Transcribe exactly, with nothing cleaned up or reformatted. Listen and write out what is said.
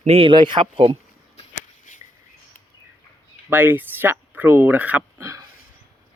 นี่เลยครับผม ใบชะพลูนะครับ